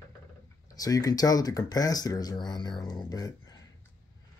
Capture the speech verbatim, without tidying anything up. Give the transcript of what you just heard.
So you can tell that the capacitors are on there a little bit.